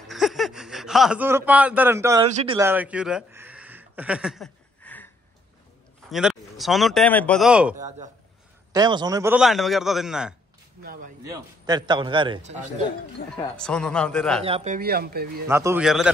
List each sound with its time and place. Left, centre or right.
0.1 s a sound: centre
2.2 s speech: right
2.6 s a sound: centre
6.0 s speech: centre
8.7 s a man's voice: centre
10.8 s a sound: right
11.2 s a man's voice: centre
13.6 s a man's voice: centre
14.4 s speech: right
15.4 s a man's voice: centre